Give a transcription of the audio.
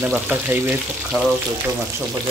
ବାପା ଖାଇବେ ପଖାଳ ସହିତ ମାଛ ଭଜା।